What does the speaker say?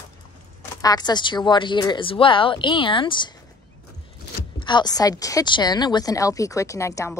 Access to your water heater as well, and outside kitchen with an LP Quick Connect down below.